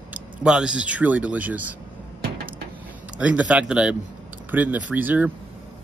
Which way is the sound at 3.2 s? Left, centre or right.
Centre.